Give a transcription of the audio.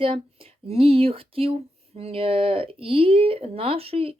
Нігтів і нашої.